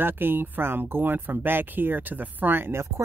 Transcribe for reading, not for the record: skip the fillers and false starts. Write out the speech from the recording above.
Ducking from going from back here to the front. And of course,